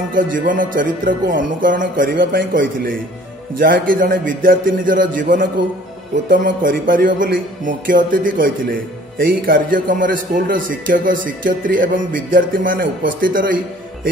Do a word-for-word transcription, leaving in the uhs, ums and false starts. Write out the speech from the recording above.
ଜୀବନ ଚରିତ୍ରକୁ ଅନୁକରଣ କରିବା ପାଇଁ କହିଥିଲେ, ଯାହାକି ଜଣେ ବିଦ୍ୟାର୍ଥୀ ନିଜର ଜୀବନକୁ ଉତ୍ତମ କରିପାରିବ ବୋଲି ମୁଖ୍ୟ ଅତିଥି କହିଥିଲେ। ଏହି କାର୍ଯ୍ୟକ୍ରମରେ ସ୍କୁଲର ଶିକ୍ଷକ, ଶିକ୍ଷୟିତ୍ରୀ ଏବଂ ବିଦ୍ୟାର୍ଥୀମାନେ ଉପସ୍ଥିତ ରହି।